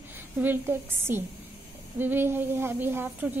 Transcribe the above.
We will take C. We have to.